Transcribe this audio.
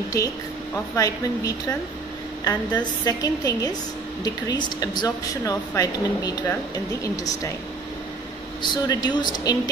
Intake of vitamin B12, and the second thing is decreased absorption of vitamin B12 in the intestine. So reduced intake.